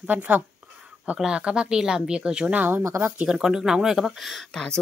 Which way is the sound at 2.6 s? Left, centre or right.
Right.